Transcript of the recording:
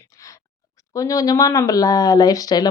கொஞ்சம் கொஞ்சமாக நம்ம லைஃப் ஸ்டைலை.